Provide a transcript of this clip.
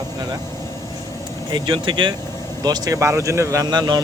আপনারা একজন থেকে 10 থেকে 12 জনের রান্না।